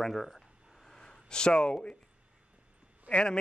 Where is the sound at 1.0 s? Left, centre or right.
Centre.